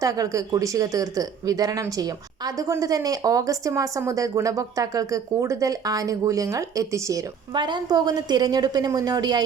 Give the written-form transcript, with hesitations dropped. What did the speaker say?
കുടിശ്ശിക തീർത്ത് വിതരണം ചെയ്യും. അതുകൊണ്ട് തന്നെ ഓഗസ്റ്റ് മാസം മുതൽ ഗുണഭോക്താക്കൾക്ക് കൂടുതൽ ആനുകൂല്യങ്ങൾ എത്തിച്ചേരും. വരാൻ പോകുന്ന തിരഞ്ഞെടുപ്പിന് മുന്നോടിയായി.